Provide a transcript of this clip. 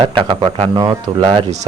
টাকা পাঠানো, তোলা, রিচার্জ।